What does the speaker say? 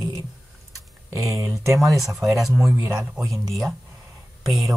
El tema de Safaera es muy viral hoy en día, pero